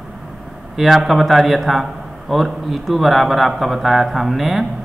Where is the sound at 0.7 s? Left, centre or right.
Centre.